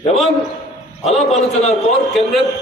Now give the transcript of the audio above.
এবং আলাপ আলোচনার পর কেন্দ্রের।